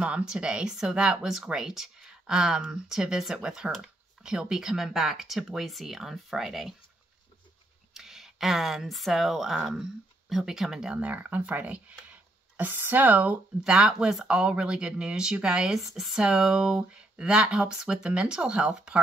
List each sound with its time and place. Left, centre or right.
0.0 s speech: centre
7.9 s speech: centre
11.0 s speech: right
13.7 s speech: centre